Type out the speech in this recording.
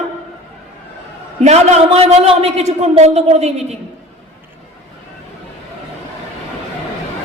না হলে আমায় বলো, আমি কিছুক্ষণ বন্ধ করে দিই মিটিং।